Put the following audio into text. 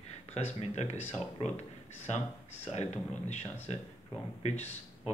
დღეს მინდა გესაუბროთ სამ საიდუმლო ნიშანზე, რომ ბიჭს.